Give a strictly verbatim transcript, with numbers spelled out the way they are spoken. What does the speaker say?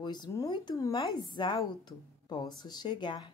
Pois muito mais alto posso chegar.